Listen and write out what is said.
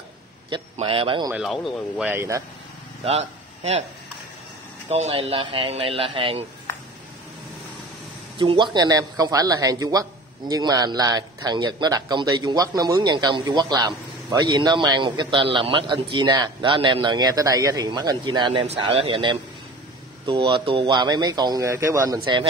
Chết mẹ, bán con này lỗ luôn rồi, què gì nữa. Đó ha. Con này là hàng Trung Quốc nha anh em, không phải là hàng Trung Quốc nhưng mà là thằng Nhật nó đặt công ty Trung Quốc, nó mướn nhân công Trung Quốc làm, bởi vì nó mang một cái tên là Made in China. Đó, anh em nào nghe tới đây thì Made in China anh em sợ thì anh em tua qua mấy con kế bên mình xem ha.